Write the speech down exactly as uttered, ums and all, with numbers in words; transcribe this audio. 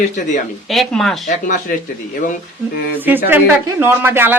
রেস্টে দিই আমি। এক মাস। এক মাস রেস্টে দিই এবং সিস্টেমটা কি নরমালি আলাদা?